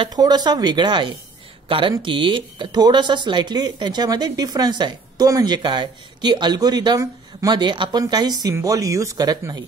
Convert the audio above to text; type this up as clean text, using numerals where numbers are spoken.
थोडासा वेगळा आहे, कारण की थोडासा स्लाइटली त्यांच्यामध्ये डिफरन्स आहे. तो म्हणजे काय की अल्गोरिदम मध्ये आपण काही सिम्बॉल यूज करत नाही.